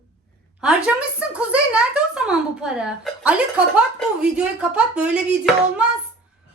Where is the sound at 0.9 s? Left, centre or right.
Centre.